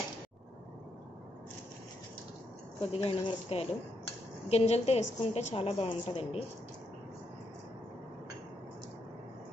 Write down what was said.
కొద్దిగా ఎండుమిరపకాయలు గింజలతో వేసుకుంటే చాలా బాగుంటుందండి.